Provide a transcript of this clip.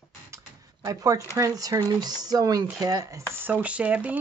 My Porch Prints, her new sewing kit. It's so shabby.